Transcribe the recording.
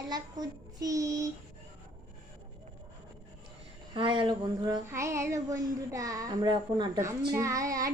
খেলা করছি। Hi hello বন্ধুরা। হাই হ্যালো বন্ধুরা, আমরা এখন আড্ডা দিচ্ছি। আমরা।